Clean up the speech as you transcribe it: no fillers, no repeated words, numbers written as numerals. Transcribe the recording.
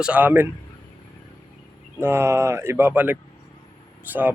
Sa amin na ibabalik sa.